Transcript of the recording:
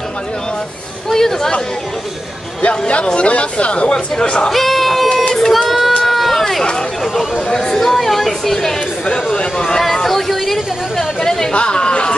こういうのがあるの？いや、ヤップのマスター。すごい。すごい美味しいです。ありがとうございます。投票入れるかどうかわからないですけど。